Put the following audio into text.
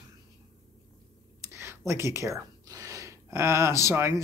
Like you care. So I can